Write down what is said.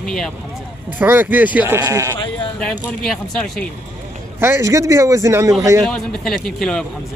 100 يا أبو حمزة. دفعوا لك بيها شيء، يعطوك شيء؟ لا، يعطوني بيها 25. هاي إيش قد بيها وزن عمي أبو حيان؟ بيها وزن بال 30 كيلو يا أبو حمزة.